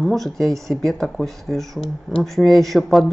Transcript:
Может, я и себе такой свяжу. В общем, я еще подумаю.